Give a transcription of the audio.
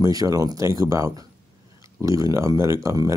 Make sure I don't think about leaving a